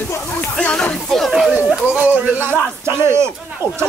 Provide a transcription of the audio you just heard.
Oh, relax, Charlie. Oh, Charlie.